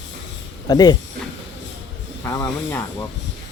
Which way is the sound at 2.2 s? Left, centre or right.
Centre.